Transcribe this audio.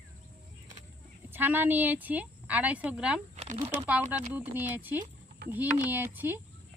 ছানা নিয়েছি 250 গ্রাম, দুটো পাউডার দুধ নিয়েছি, ঘি নিয়েছি।